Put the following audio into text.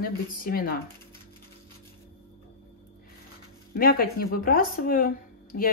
Быть семена. Мякоть не выбрасываю, я